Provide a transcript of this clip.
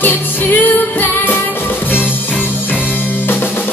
Get you back.